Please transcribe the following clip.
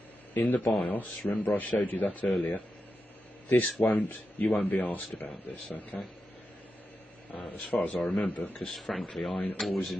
In the BIOS, remember I showed you that earlier, you won't be asked about this, okay? As far as I remember, because frankly I always